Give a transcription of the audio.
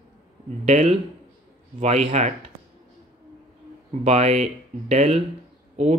Del y hat by del O.